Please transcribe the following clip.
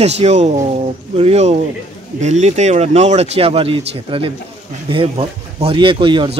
यो valley चाहिँ एउटा 9वटा चियाबारी क्षेत्रले भरिएको यो।